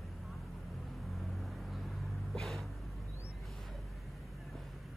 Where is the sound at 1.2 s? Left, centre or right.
Centre.